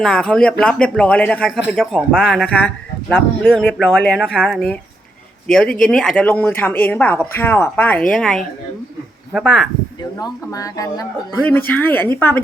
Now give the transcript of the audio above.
นาเขาเรียบรับเรียบร้อยเลยนะคะเขาเป็นเจ้าของบ้านนะคะ รับเรื่องเรียบร้อยแล้วนะคะอันนี้ เดี๋ยวเย็นนี้อาจจะลงมือทำเองหรือเปล่ากับข้าวอ่ะป้าอย่างนี้ยังไง แล้วป้า เดี๋ยวน้องก็มากันนะ เฮ้ยไม่ใช่ อันนี้ป้าเป็น